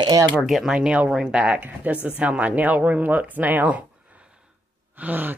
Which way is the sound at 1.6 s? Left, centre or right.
Right.